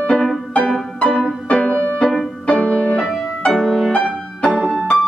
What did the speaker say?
(no speech)